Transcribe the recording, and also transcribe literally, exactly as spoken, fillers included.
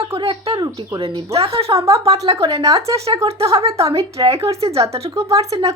করে একটা রুটি করে নিব। যত সম্ভব পাতলা করে নেওয়ার চেষ্টা করতে হবে। তো আমি ট্রাই করছি যতটুকু পারছি না।